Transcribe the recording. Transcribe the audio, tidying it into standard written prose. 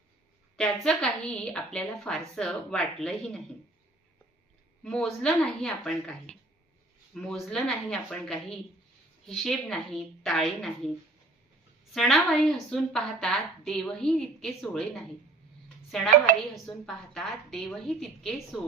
त्याचं काही आपल्याला फारसं वाटलंही नाही. मोजलं नाही आपण काही, मोजलं नाही आपण काही, हिशेब नाही, ताळी नाही. सणावारी हसून पाहतात देवही तितके सोळे नाही. सणावारी हसून पाहतात देवही तितके.